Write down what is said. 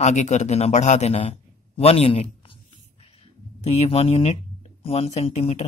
आगे कर देना, बढ़ा देना है 1 यूनिट। तो ये 1 यूनिट 1 सेंटीमीटर।